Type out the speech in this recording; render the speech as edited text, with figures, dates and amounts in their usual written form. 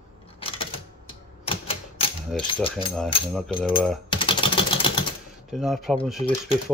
They're stuck, ain't they? They're not going to. Didn't I have problems with this before?